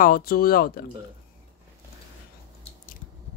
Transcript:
烤猪肉的。对。